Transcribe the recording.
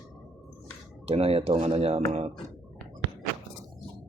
Tingnan niyo itong ano niya mga.